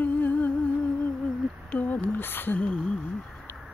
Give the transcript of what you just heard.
또 무슨.